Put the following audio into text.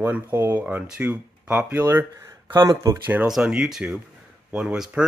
One poll on two popular comic book channels on YouTube. One was